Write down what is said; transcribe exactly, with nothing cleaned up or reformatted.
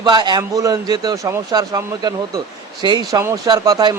বা অ্যাম্বুলেন্স যেতেও সমস্যার সম্মুখীন হতো। সেই সমস্যার কথাই।